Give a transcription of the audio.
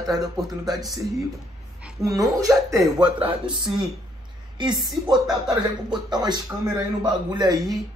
Atrás da oportunidade de ser rico. O não eu já tenho, vou atrás do sim. E se botar, cara, já vou botar umas câmeras aí no bagulho aí.